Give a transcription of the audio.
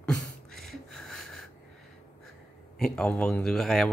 Omong juga kayak.